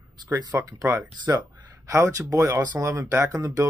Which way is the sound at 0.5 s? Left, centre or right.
Right.